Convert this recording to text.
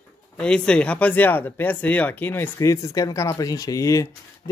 É isso aí, rapaziada. Peça aí, ó. Quem não é inscrito, se inscreve no canal pra gente aí.